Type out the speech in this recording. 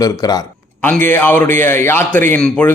இருக்கிறார். அங்கே அவருடைய யாத்திரையின் பொழுது.